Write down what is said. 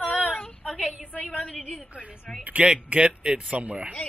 Okay, so you want me to do the corners, right? Get it somewhere.